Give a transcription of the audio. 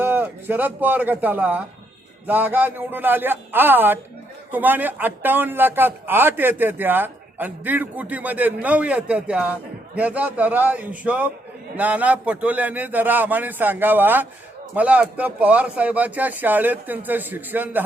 शरद पवार गटाला जागा निवडून आल्या 8, तुम्हाला 58 लाखात 8 येते त्या आणि 1.5 कोटीमध्ये 9 येते त्या. ह्याचा जरा हिशोब नाना पटोल्याने जरा आम्हाला सांगावा. मला वाटतं पवार साहेबाच्या शाळेत त्यांचं शिक्षण झालं.